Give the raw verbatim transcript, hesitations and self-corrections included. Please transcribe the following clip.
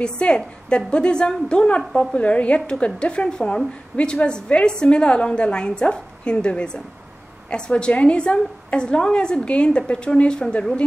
Be said that Buddhism, though not popular, yet took a different form which was very similar along the lines of Hinduism. As for Jainism, as long as it gained the patronage from the ruling